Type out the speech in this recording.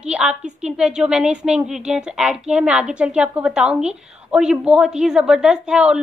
कि आपकी स्किन पे जो मैंने इसमें इंग्रेडिएंट्स ऐड किए हैं मैं आगे चल के आपको बताऊंगी। और ये बहुत ही ज़बरदस्त है और।